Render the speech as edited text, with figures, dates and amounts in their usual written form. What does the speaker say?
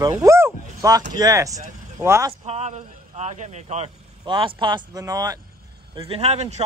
Woo! Fuck yes. Last part of, get me a Coke. Last pass of the night. We've been having trouble.